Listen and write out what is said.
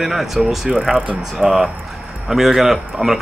Night, so we'll see what happens. I'm gonna.